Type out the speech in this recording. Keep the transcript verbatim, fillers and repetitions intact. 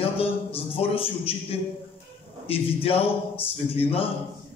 Затворил си очите и видял светлина.